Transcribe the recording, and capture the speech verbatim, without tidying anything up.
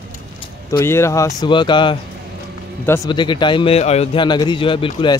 तो ये रहा सुबह का दस बजे के टाइम में अयोध्या नगरी जो है बिल्कुल ऐसे।